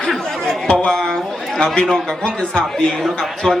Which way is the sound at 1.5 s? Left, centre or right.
Left.